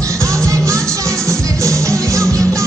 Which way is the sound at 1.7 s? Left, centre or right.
Right.